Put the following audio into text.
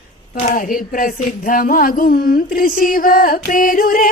പാരിൽ പ്രസിദ്ധമാകും തൃശിവ പേരൂരെ.